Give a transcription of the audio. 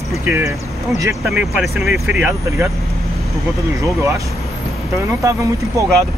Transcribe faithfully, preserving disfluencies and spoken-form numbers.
Porque é um dia que tá meio parecendo meio feriado, tá ligado? Por conta do jogo, eu acho. Então eu não tava muito empolgado.